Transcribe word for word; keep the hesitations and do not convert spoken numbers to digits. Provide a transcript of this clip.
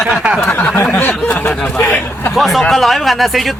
โฆษกก็ร้อยเหมือนกันนะสี่จุด